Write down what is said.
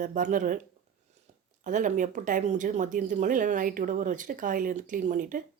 Burner. அதான் நம்ம எப்போ டைம் முடிஞ்சது மதியத்துக்கு மேலே இல்லைன்னா நைட்டு கூட ஊற வச்சுட்டு காலையிலேருந்து க்ளீன் பண்ணிவிட்டு.